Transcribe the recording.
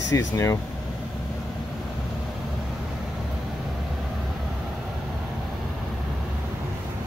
AC's new.